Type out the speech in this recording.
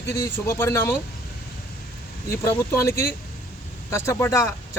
ఇది శుభపరిణామం. ఈ ప్రభుత్వానికి కష్టపడ్డ.